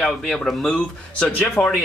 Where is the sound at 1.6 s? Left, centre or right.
Left.